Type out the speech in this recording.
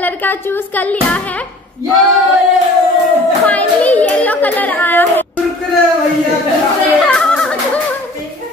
Colour का choose कर लिया है। Finally yellow colour आया है। कुरकुरे भैया।